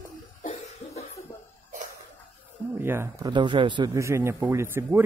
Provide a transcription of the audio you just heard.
Ну, я продолжаю свое движение по улице Горького.